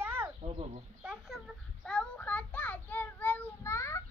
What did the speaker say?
ها بابا.